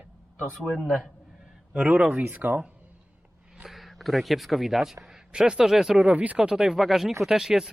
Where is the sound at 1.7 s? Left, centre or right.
Centre.